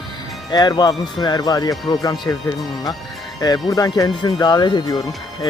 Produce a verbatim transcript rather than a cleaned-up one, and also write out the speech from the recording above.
Erbabımsın Erbaa diye program çevirelim bununla. E, buradan kendisini davet ediyorum. E,